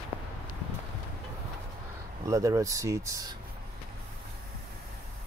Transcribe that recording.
Leatherette seats.